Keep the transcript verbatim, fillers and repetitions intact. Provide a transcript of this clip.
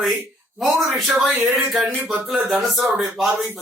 மூணு ரிஷபம், ஏழு கன்னி, பத்துல தனுசுல அவருடைய பார்வை.